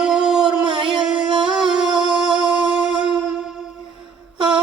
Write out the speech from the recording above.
ഓർമ്മയല്ല.